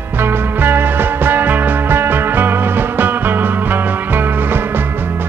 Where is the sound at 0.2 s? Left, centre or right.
Right.